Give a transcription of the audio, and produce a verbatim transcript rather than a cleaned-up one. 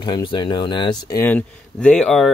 Sometimes they're known as, and they are.